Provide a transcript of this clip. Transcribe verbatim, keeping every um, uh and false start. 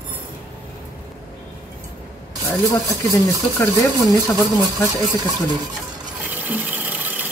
اقلبه اتاكد ان السكر داب والنشا برده ما فيهاش اي تكتلات.